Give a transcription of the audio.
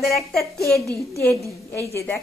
একটা teddy, teddy, এই যে দেখ।